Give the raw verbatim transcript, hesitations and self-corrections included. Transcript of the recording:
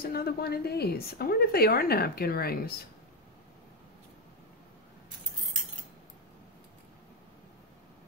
Another one of these. I wonder if they are napkin rings.